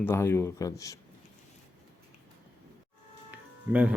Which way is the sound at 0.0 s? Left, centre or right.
Centre.